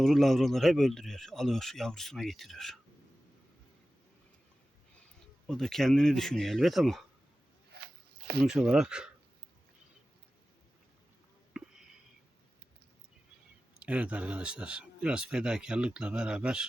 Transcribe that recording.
Lavraları hep öldürüyor. Alıyor, yavrusuna getiriyor. O da kendini düşünüyor elbet ama sonuç olarak evet arkadaşlar, biraz fedakarlıkla beraber.